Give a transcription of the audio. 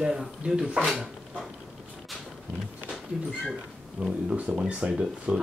Due to food. Due to food. No, it looks like one-sided. So.